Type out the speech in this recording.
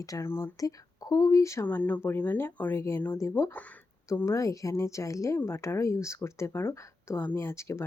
এটার মধ্যে খুবই সামান্য পরিমাণে অরেগানো দেব। তোমরা এখানে চাইলে বাটারও ইউজ করতে পারো। তো আমি আজকে।